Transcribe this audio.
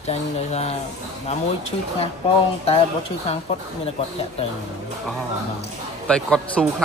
ចាញ់ដោយសារណាមួយឈឺថ្ងាសពងតែបើឈឺខាងគាត់មានតែគាត់ធាក់ទៅ អូតែគាត់ស៊ូ។